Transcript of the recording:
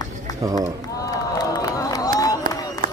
Oo.